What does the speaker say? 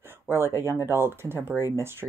or like a young adult contemporary mystery.